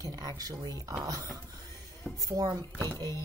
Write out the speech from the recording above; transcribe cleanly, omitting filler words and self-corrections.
Can actually form a